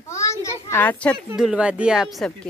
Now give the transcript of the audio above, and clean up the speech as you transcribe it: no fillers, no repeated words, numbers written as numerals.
अच्छा धुलवा दिया आप सबके।